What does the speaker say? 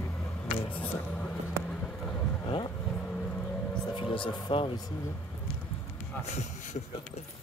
Mais c'est ça. Ah! Ça philosophe fort ici, hein?